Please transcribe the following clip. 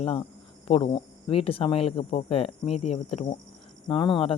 போடுவோம். வீட்டு சமையலுக்கு போக மீதியை விற்றுடுவோம். நானும் அரை.